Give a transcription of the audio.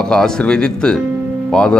ஆசீர்வதித்து.